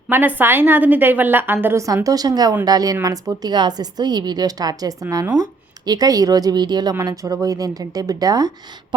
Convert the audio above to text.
మన సాయినాథుని దయ వల్ల అందరూ సంతోషంగా ఉండాలి అని మనస్ఫూర్తిగా ఆశిస్తూ ఈ వీడియో స్టార్ట్ చేస్తున్నాను. ఇక ఈరోజు వీడియోలో మనం చూడబోయేది ఏంటంటే బిడ్డ,